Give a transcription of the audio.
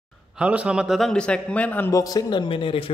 Halo, selamat datang di segmen unboxing dan mini review.